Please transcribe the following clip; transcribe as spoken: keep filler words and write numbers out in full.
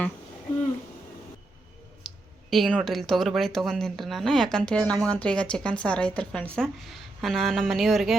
ಈಗ ನೋಡ್ರಿ, ಇಲ್ಲಿ ತೊಗರಿಬೇಳೆ ತೊಗೊಂಡೀನಿ ರೀ ನಾನು. ಯಾಕಂತ ಹೇಳಿ ನಮಗಂತೂ ಈಗ ಚಿಕನ್ ಸಾರು ಐತ್ರಿ ಫ್ರೆಂಡ್ಸ. ನಾ ನಮ್ಮ ಮನೆಯವ್ರಿಗೆ.